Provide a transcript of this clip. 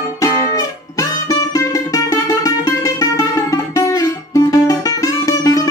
(no speech)